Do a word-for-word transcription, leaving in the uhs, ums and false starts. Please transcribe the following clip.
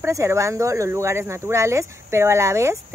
Preservando los lugares naturales, pero a la vez.